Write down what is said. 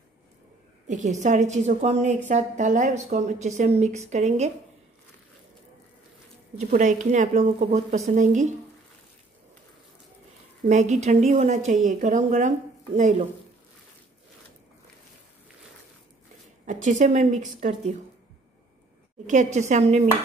देखिए सारी चीज़ों को हमने एक साथ डाला है, उसको हम अच्छे से मिक्स करेंगे। मुझे पूरा यकीन है आप लोगों को बहुत पसंद आएंगी। मैगी ठंडी होना चाहिए, गरम गरम नहीं लो। अच्छे से मैं मिक्स करती हूँ। देखिए अच्छे से हमने मिक्स।